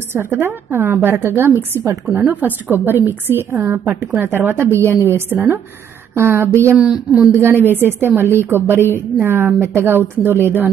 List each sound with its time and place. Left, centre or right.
0.1 s a woman's voice: right
3.9 s a woman's voice: right
6.8 s speech: centre
7.3 s a woman's voice: right